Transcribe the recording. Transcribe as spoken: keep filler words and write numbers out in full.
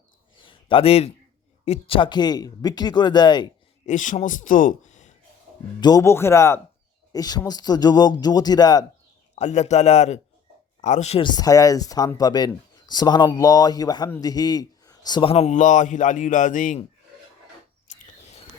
তাদের ইচ্ছাকে বিক্রি করে দেয়, এই সমস্ত যুবকেরা, এই সমস্ত যুবক যুবতীরা আল্লাহ তাআলার আরশের ছায়ায় স্থান পাবেন। সুবহানাল্লাহি ওয়া হামদিহি, সুবহানাল্লাহিল আলিয়্যিল আযীম।